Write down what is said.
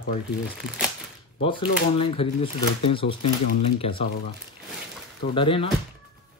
Quality है इसकी। बहुत से लोग ऑनलाइन ख़रीदने से डरते हैं, सोचते हैं कि ऑनलाइन कैसा होगा, तो डरे ना।